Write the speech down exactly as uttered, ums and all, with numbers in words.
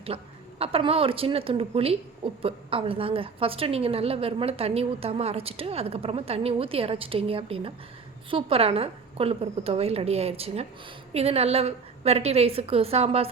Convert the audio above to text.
அப்புறமா ஒரு சின்ன துண்டு புளி, உப்பு, அவ்வளோதாங்க. ஃபஸ்ட்டு நீங்கள் நல்லா வெறுமனே தண்ணி ஊற்றாமல் அரைச்சிட்டு அதுக்கப்புறமா தண்ணி ஊற்றி அரைச்சிட்டிங்க அப்படின்னா சூப்பரான கொள்ளுப்பருப்பு துவையல் ரெடி ஆயிடுச்சுங்க. இது நல்ல வெரைட்டி ரைஸுக்கு, சாம்பார்.